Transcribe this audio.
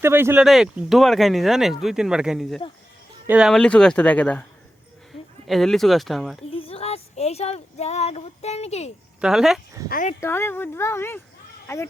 দেখতে পাইছিল রে, দুবার খাইনি জানিস, দুই তিনবার খাইনি। এ আমার লিচু গাছটা দেখে দা, এই যে লিচু গাছটা আমার। লিচু গাছ এইসব জায়গা আগে পুঁততে হয় নাকি? তাহলে আগে টবে পুঁতবো আমি, আগে।